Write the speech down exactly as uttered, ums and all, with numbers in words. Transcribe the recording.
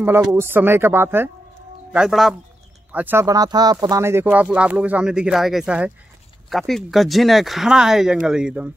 मतलब उस समय का बात है गाइस, बड़ा अच्छा बना था। पता नहीं, देखो आप आप लोगों के सामने दिख रहा है कैसा है, काफ़ी गज्जिन है, खाना है जंगल एकदम।